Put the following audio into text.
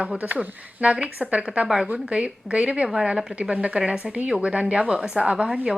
होत असून नागरिक सतर्कता बाळगून गैरव्यवहाराला प्रतिबंध करण्यासाठी योगदान द्यावं, असं आवाहन.